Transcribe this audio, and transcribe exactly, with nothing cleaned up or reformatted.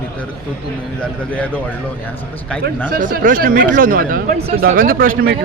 भितर तूं तूं जालें ताजो येदो व्हडलो हें आसा तशें कांयच ना. सर, प्रश्न मिटलो न्हू आतां? दोगांचो प्रश्न मिटलो.